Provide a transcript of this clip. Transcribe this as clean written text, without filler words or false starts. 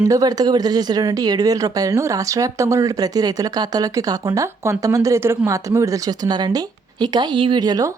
రెండో విడతగా విడుదల చేసేటటువంటి 7,000 రూపాయలను రాష్ట్ర వ్యాప్తంగా ఉన్నటువంటి ప్రతి రైతుల ఖాతాలోకి కాకుండా కొంతమంది రైతులకు మాత్రమే విడుదల చేస్తున్నారండి. ఇక ఈ వీడియోలో